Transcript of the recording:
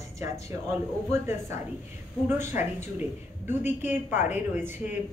যাচ্ছে all over the sari, পুরো শাড়ি জুড়ে। দুদিকে পাড়ে রয়েছে।